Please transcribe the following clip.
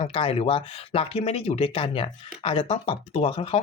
ไกลหรือว่ารักที่ไม่ได้อยู่ด้วยกันเนี่ย อาจจะต้องปรับตัวเข้า